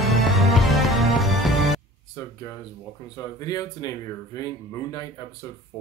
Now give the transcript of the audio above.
What's up guys, welcome to our video. Today we are reviewing Moon Knight episode 4.